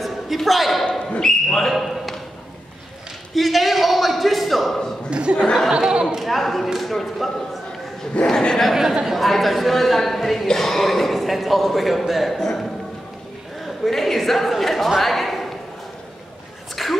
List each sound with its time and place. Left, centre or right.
0.0 s speech: centre
1.2 s speech: centre
1.7 s speech: centre
3.3 s speech: centre
5.1 s speech: right
5.4 s speech: centre
5.7 s chatter: centre
6.0 s speech: centre
8.3 s speech: centre
8.7 s speech: centre
9.2 s speech: centre
13.8 s a woman's voice: centre
15.0 s a sound: centre
16.8 s a sound: centre